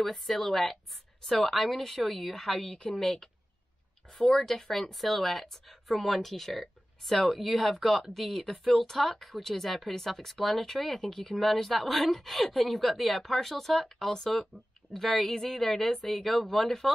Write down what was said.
With silhouettes. So I'm going to show you how you can make 4 different silhouettes from one t-shirt. So you have got the full tuck, which is pretty self-explanatory. I think you can manage that one. Then you've got the partial tuck, also very easy. There it is. There you go. Wonderful.